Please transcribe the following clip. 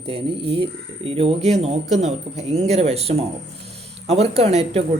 ഈ രോഗിയെ നോക്കുന്നവർക്ക് ഭയങ്കര വിഷമമാവും. അവർക്കാണ് ഏറ്റവും കൂടുതൽ.